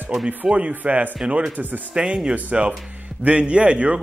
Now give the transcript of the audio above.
Or before you fast in order to sustain yourself, then yeah, you're